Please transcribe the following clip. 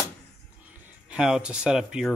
how to set up your